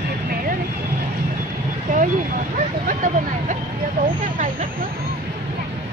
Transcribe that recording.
Mẹ nó đi. Chơi gì mà hết con mắt tới bên này, mắt đủ các đầy mắt nữa.